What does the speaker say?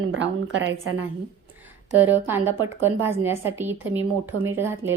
Brown करायचा नाही. तर कांदा पटकन भाजण्यासाठी इथं मी मोठं मीठ घातलेलं.